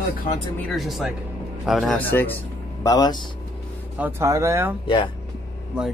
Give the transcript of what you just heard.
The content meter is just like 5.5, 6. Babas? How tired I am? Yeah. Like.